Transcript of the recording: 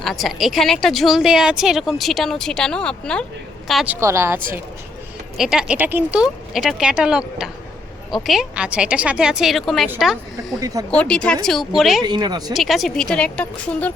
আচ্ছা, এখানে একটা ঝুল দেয়া আছে, এরকম ছিটানো ছিটানো আপনার কাজ করা আছে। এটা এটা কিন্তু এটার ক্যাটালগটা। ওকে, আচ্ছা, এটার সাথে আছে এরকম একটা কোটি থাকবে, কোটি থাকছে উপরে, ইনার আছে। ঠিক আছে, ভিতরে একটা সুন্দর।